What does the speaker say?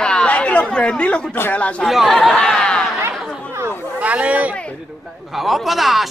Lah iki lho Beni lho kudu alasan. Iya. Kali. Gak apa ta?